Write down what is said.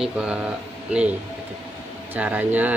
Nih caranya.